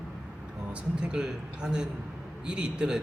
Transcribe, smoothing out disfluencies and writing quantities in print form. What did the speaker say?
선택을 하는 일이 있더라도.